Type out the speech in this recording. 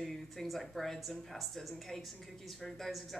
things like breads and pastas and cakes and cookies for those exact